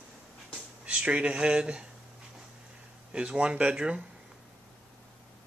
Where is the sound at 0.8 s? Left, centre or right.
Right.